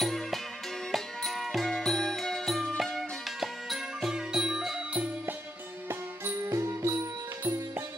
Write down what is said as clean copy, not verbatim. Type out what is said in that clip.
(no speech)